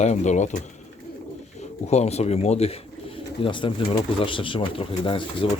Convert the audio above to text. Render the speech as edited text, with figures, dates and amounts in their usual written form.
Dają do lotu. Uchowam sobie młodych i w następnym roku zacznę trzymać trochę gdańskich. Zobaczymy.